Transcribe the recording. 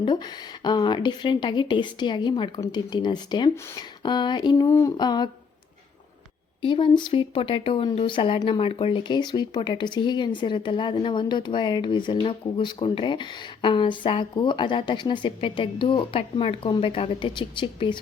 ಡಿಫ್ರೆಂಟಾಗಿ ಟೇಸ್ಟಿಯಾಗಿ ಮಾಡ್ಕೊಂಡು ತಿಂತೀನಿ ಅಷ್ಟೇ. ಇನ್ನು ಈ ಒಂದು ಸ್ವೀಟ್ ಪೊಟ್ಯಾಟೊ ಒಂದು ಸಲಾಡ್ನ ಮಾಡ್ಕೊಳ್ಳಿಕ್ಕೆ ಈ ಸ್ವೀಟ್ ಪೊಟ್ಯಾಟೊ ಸಿಹಿ ಗೆಣಸಿರುತ್ತಲ್ಲ, ಅದನ್ನು ಒಂದು ಅಥವಾ ಎರಡು ವಿಸಲ್ನ ಕೂಗಿಸ್ಕೊಂಡ್ರೆ ಸಾಕು. ಅದಾದ ತಕ್ಷಣ ಸಿಪ್ಪೆ ತೆಗೆದು ಕಟ್ ಮಾಡ್ಕೊಬೇಕಾಗುತ್ತೆ ಚಿಕ್ಕ ಚಿಕ್ಕ ಪೀಸು.